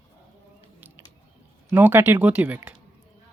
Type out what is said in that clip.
নৌকাটির গতিবেগ।